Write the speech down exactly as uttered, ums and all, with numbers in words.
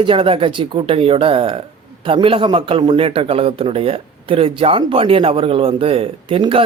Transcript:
ஜனதா கட்சி கூட்டணியோட தமிழக மக்கள் முன்னேற்ற கழகத்தினுடைய திரு ஜான் பாண்டியன் அவர்கள் வந்து தென்காசி.